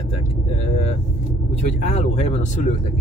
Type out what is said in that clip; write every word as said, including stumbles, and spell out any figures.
Úgyhogy álló helyben a szülőknek.